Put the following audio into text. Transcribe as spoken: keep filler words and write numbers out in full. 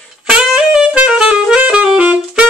(no speech)